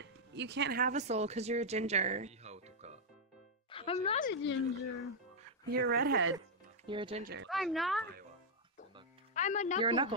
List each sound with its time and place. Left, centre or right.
0.0 s speech: right
3.7 s speech: centre
4.3 s speech: left
5.7 s speech: right
6.9 s speech: centre
7.4 s speech: centre
9.3 s music: left
9.8 s speech: centre